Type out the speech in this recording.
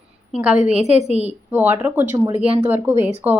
ఇంకా అవి వేసేసి వాటర్ కొంచెం ములిగేంత వరకు వేసుకోవాలి.